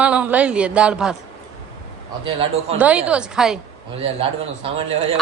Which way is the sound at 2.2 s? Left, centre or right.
Centre.